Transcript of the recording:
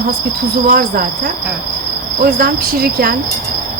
Has bir tuzu var zaten. Evet. O yüzden pişirirken